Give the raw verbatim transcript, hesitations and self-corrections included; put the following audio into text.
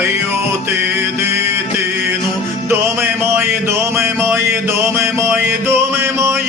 Ти дитину, думи мої, думи мої, думи мої, думи мої.